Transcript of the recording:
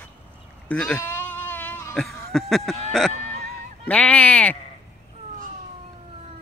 Meh.